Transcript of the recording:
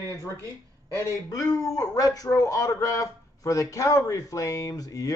Canadiens rookie. And a blue retro autograph for the Calgary Flames,